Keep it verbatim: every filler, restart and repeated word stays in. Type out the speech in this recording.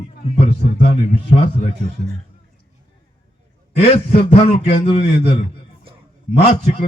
ઉપર શ્રદ્ધા અને વિશ્વાસ રાખ્યો છે. એ જ શ્રદ્ધાનું કેન્દ્રની અંદર મા.